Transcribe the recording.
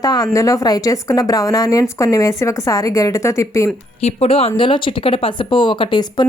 అందులో ఫ్రై చేసుకున్న brown onions కొన్ని వేసి ఒకసారి గరిటెతో తిప్పి ఇప్పుడు అందులో చిటికెడు పసుపు, 1 టీ స్పూన్.